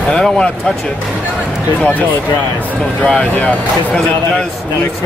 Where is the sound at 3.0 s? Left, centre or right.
Centre.